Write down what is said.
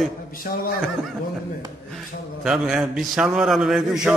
Bir şalvar alalım, dondurma. Bir şalvar. Tabii he, bir şalvar alıverdin.